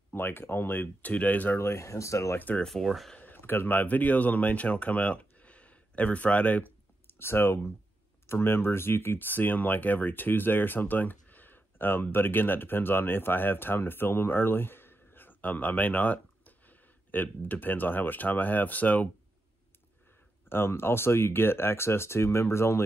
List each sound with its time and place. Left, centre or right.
0.1 s speech: left
1.6 s speech: left
2.3 s speech: left
2.6 s speech: centre
3.2 s speech: left
7.1 s speech: left
20.4 s speech: left